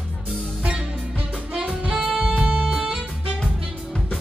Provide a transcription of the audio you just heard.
(no speech)